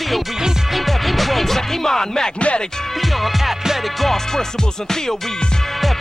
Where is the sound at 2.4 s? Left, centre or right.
Left.